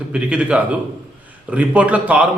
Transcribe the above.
పిరికిది కాదు, రిపోర్ట్లో తారు.